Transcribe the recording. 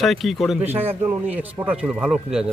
কি করেন তিনি? পেশায় একজন উনি এক্সপোর্টার ছিল, ভালো ক্রীড়া।